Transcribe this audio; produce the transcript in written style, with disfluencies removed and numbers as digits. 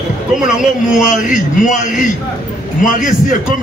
Kombo Nango Mwari, Mwari, Mwari esi ekomi.